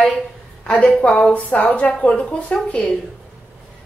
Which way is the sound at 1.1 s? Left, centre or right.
Left.